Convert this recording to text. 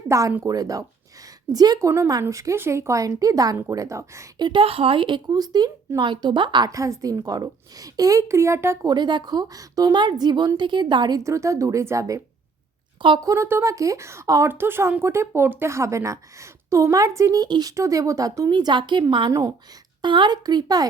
দান করে দাও। যে কোনো মানুষকে সেই কয়েনটি দান করে দাও। এটা হয় 21 দিন নয়তো বা 28 দিন করো। এই ক্রিয়াটা করে দেখো, তোমার জীবন থেকে দারিদ্রতা দূরে যাবে। কখনো তোমাকে অর্থ সংকটে পড়তে হবে না। তোমার যিনি ইষ্ট দেবতা, তুমি যাকে মানো, তার কৃপায়।